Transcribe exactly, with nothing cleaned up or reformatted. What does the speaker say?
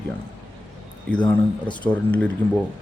ഇതാണ് റെസ്റ്റോറൻറ്റിലിരിക്കുമ്പോൾ.